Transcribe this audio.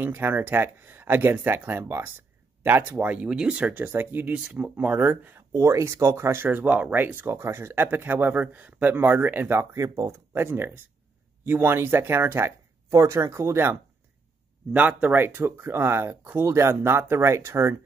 Counterattack against that clan boss. That's why you would use her, just like you'd use Martyr or a Skullcrusher as well, right? Skullcrusher's epic, however, but Martyr and Valkyrie are both legendaries. You want to use that counterattack. 4-turn cooldown. Not the right cooldown, not the right turn.